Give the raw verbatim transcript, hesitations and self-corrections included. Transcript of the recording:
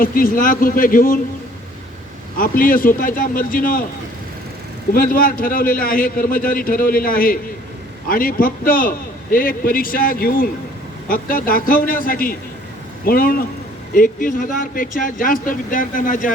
पस्तीस लाख रुपये घेऊन आपली स्वतःच्या मर्जीनं उमेदवार ठरवलेले आहे, कर्मचारी ठरवलेले आहे आणि फक्त एक परीक्षा घेऊन फक्त दाखवण्यासाठी म्हणून एकतीस हजार पेक्षा जास्त विद्यार्थ्यांना जे.